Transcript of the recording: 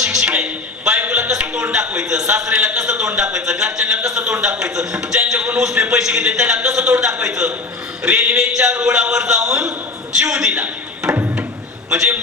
शिक्षिका आहे. बायकोला कसं तोंड दाखवायचं, सासऱ्याला कसं तोंड दाखवायचं, घरच्यांना कसं तोंड दाखवायचं, ज्यांच्याकडून उसने पैसे घेतले त्यांना कसं तोंड दाखवायचं. रेल्वेच्या रुळावर जाऊन जीव दिला. म्हणजे.